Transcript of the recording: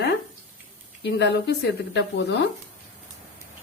இந்த அளவுக்கு சேர்த்துக்கிட்டா போதும்.